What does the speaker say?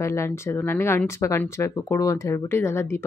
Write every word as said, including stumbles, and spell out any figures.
ಎಲ್ಲ ಅಂಟಿಸೋದು. ನನಗೆ ಅಂಟಿಸ್ಬೇಕು ಅಂಟಿಸ್ಬೇಕು ಕೊಡು ಅಂತ ಹೇಳ್ಬಿಟ್ಟು ಇದೆಲ್ಲ ದೀಪ.